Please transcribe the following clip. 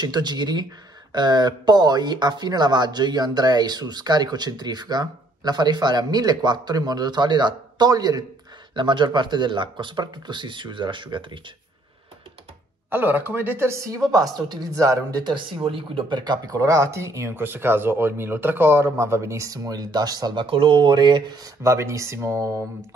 Giri, poi a fine lavaggio io andrei su scarico centrifuga, la farei fare a 1400 in modo tale da togliere la maggior parte dell'acqua, soprattutto se si usa l'asciugatrice. Allora, come detersivo basta utilizzare un detersivo liquido per capi colorati. Io in questo caso ho il Miele Ultracore, ma va benissimo il Dash Salvacolore, va benissimo.